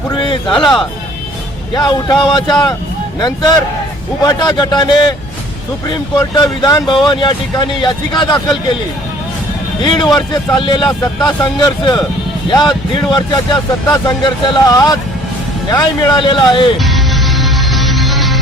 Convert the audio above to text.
पूर्वी झाला. त्या उठावाच्या नंतर उबाठा गटाने सुप्रीम कोर्ट, विधान भवन या ठिकाणी याचिका दाखल केली. 1.5 वर्ष चाललेला सत्ता संघर्ष, या 1.5 वर्षाच्या सत्ता संघर्षाला आज न्याय मिळालेला आहे.